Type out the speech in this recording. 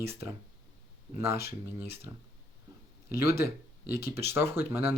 Міністрам, нашим міністрам. Люди, які підштовхують мене.